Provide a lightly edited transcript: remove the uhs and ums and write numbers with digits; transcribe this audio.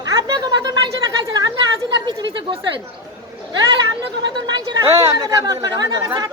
আপনি মতন মানুষেরা খাইছেন, আপনি হাসিনার পিছে পিছে গোছেন। এই আপনি মতন মানুষেরা হাসিনার ব্যবহার করেন।